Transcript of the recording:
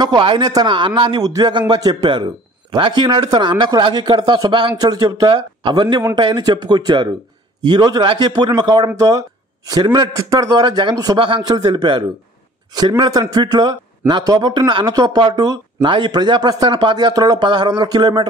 ఆయనే తన అన్నాన్ని ఉద్వేగంగా చెప్పారు. రాఖీ నాడు తన అన్నకు రాఖీ కడతా శుభాకాంక్షలు చెబుతా అవన్నీ ఉంటాయని చెప్పుకొచ్చారు. ఈ రోజు రాఖీ పూర్ణిమ కావడంతో షర్మిల ట్విట్టర్ ద్వారా జగన్కు శుభాకాంక్షలు తెలిపారు. షర్మిల తన ట్వీట్లో, నా తోబుట్టున్న అన్నతో పాటు నా ఈ ప్రజాప్రస్థాన పాదయాత్రలో 1600 కిలోమీటర్ల.